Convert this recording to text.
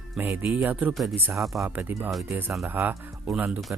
මෙහිදී යතුරු පැදි සහ පාපැදි භාවිතය සඳහා උනන්දු කර.